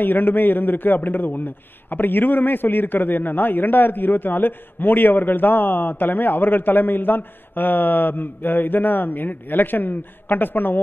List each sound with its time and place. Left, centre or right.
0.0 s a man's voice: left